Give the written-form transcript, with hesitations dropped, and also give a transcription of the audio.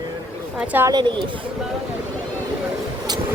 ആ ചാളയാണ് ഗീസ്.